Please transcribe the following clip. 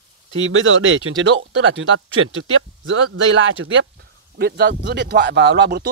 Thì bây giờ để chuyển chế độ, tức là chúng ta chuyển trực tiếp giữa dây line trực tiếp giữa điện thoại và loa Bluetooth.